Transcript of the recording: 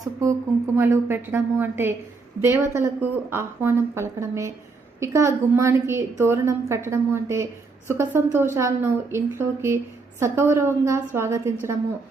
పసుపు కుంకుమలు పెట్టడము అంటే దేవతలకు ఆహ్వానం పలకడమే. ఇక గుమ్మానికి తోరణం కట్టడము అంటే సుఖ సంతోషాలను ఇంట్లోకి సగౌరవంగా స్వాగతించడము.